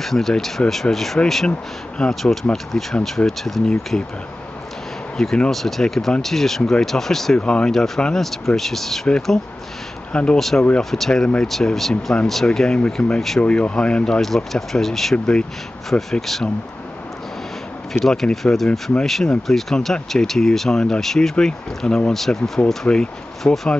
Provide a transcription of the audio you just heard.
From the date of first registration, and it's automatically transferred to the new keeper. You can also take advantage of some great offers through Hyundai Finance to purchase this vehicle, and also we offer tailor-made servicing plans, so again we can make sure your Hyundai is looked after as it should be for a fixed sum. If you'd like any further information, then please contact JT Hughes Hyundai Shrewsbury on 01743 45.